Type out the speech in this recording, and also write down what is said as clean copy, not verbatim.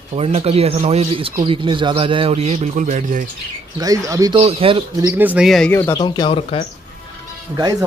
वरना कभी ऐसा ना हो इसको वीकनेस ज़्यादा आ जाए और ये बिल्कुल बैठ जाए। गाइज अभी तो खैर वीकनेस नहीं आएगी, बताता हूँ क्या हो रखा है। गाइज।